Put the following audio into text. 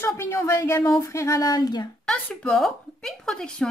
Champignon va également offrir à l'algue un support, une protection.